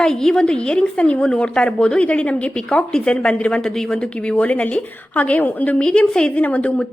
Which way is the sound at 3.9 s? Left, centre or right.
Left.